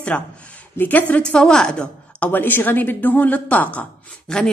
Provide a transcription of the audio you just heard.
لكثرة فوائده. أول إشي غني بالدهون للطاقة، غني.